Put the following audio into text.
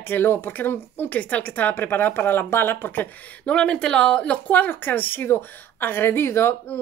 Craqueló, porque era un cristal que estaba preparado para las balas, porque normalmente los cuadros que han sido agredidos.